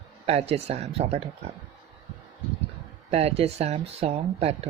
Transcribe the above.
873286ครับ 873286